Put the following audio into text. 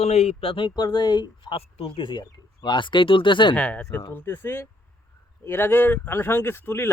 এই প্রাথমিক পর্যায়ে ফার্স্ট তুলতেছি আর কি। ও, আজকেই তুলতেছেন? হ্যাঁ, আজকে তুলতেছি। এর আগে আনুষঙ্গিক কিছু তুলি।